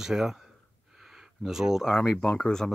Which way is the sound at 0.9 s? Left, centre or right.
Centre.